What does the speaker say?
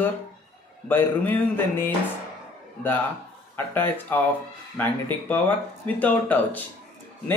By removing the nails, the attach of magnetic power without touch.